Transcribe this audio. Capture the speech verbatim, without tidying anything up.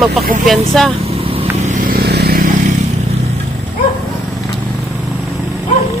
Magpakumpiyansa.